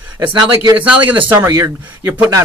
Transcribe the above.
It's not like in the summer you're putting on.